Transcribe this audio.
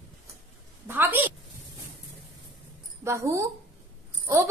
भाभी, बहू, ओ।